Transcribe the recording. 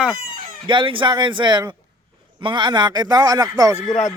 Galing sa akin, sir. Mga anak, ito, anak to, sigurado.